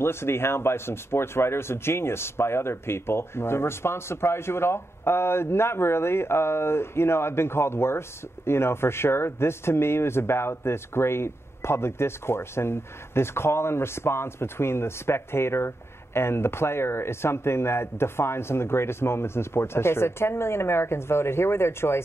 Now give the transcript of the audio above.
Publicity hound by some sports writers, a genius by other people. Right. The response surprise you at all? Not really. You know, I've been called worse, you know, for sure. This to me is about this great public discourse and this call and response between the spectator and the player is something that defines some of the greatest moments in sports history. Okay, so 10 million Americans voted. Here were their choices.